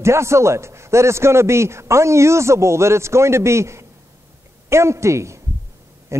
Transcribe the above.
Desolate, that it's going to be unusable, that it's going to be empty. And